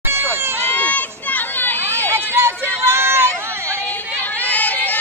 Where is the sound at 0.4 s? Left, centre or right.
Right.